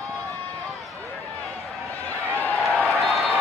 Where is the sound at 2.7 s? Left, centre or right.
Centre.